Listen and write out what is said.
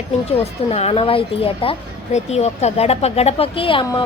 నుంచి వస్తున్న ఆనవాయితీ అట. ప్రతి ఒక్క గడప గడపకి అమ్మ.